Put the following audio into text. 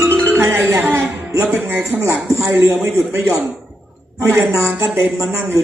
อะไรอ่ะ อะไร แล้วเป็นไงข้างหลังพายเรือไม่หยุดไม่หย่อนไม่ยานางก็เด็นมานั่งอยู่